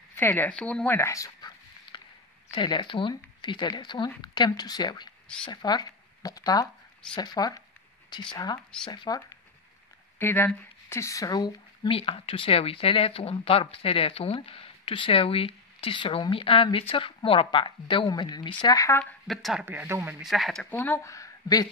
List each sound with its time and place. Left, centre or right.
0.1 s speech: centre